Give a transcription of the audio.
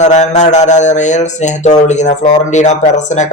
Real Madrid ആരാധകർ ഏറെ സ്നേഹത്തോടെ വിളിക്കുന്ന ഫ്ലോറന്റീനോ പെരസിനെ.